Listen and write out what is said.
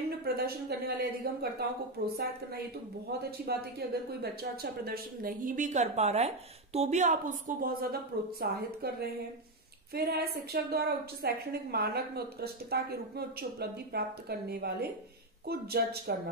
निम्न प्रदर्शन करने वाले अधिगमकर्ताओं को प्रोत्साहित करना, ये तो बहुत अच्छी बात है कि अगर कोई बच्चा अच्छा प्रदर्शन नहीं भी कर पा रहा है तो भी आप उसको बहुत ज्यादा प्रोत्साहित कर रहे हैं। फिर है शिक्षक द्वारा उच्च शैक्षणिक मानक में उत्कृष्टता के रूप में उच्च उपलब्धि प्राप्त करने वाले को जज करना।